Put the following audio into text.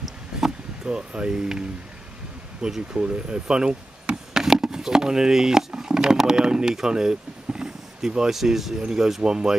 Got a, what do you call it, a funnel. Got one of these one way only kind of devices. It only goes one way.